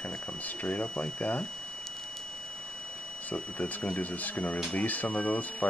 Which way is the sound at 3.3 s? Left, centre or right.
Left.